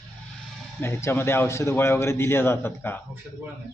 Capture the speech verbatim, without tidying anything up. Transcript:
ह्याच्यामध्ये औषध गोळ्या वगैरे दिल्या जातात का? औषध गोळ्या नाही.